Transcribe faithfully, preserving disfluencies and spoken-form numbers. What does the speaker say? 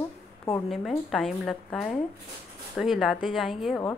फोड़ने में टाइम लगता है, तो हिलाते जाएंगे और।